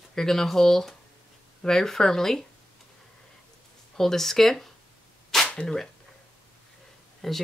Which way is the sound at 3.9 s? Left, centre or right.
Centre.